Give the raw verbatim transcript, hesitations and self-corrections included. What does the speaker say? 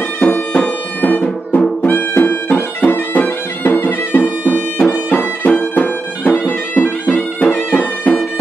(no speech)